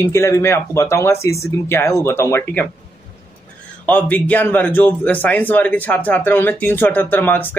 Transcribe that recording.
के लिए भी मैं आपको बताऊंगा, सीएससी स्कीम क्या है वो बताऊंगा, ठीक है। और विज्ञान वर्ग जो साइंस वर्ग के छात्र छात्रा उनमें 378 मार्क्स।